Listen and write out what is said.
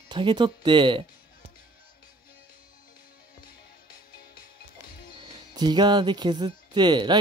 タゲ取って、ディガーで削って、ライ